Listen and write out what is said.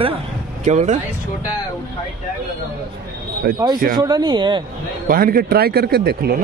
क्या बोल रहे हैं? छोटा है, उठाई टैग लगा हुआ है। अच्छा। छोटा नहीं है, पहन के ट्राई करके देख लो ना।